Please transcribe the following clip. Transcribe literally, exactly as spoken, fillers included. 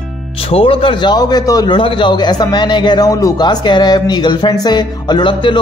छोड़कर जाओगे तो लुढ़क जाओगे, ऐसा मैं नहीं कह रहा हूँ, लुकास कह रहा है अपनी गर्लफ्रेंड से। और लुढ़कते लोग।